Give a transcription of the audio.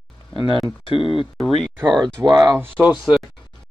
And then 2, 3 cards. Wow, so sick.